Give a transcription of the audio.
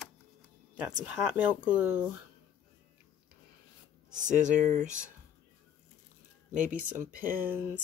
Got some hot melt glue, scissors, maybe some pins.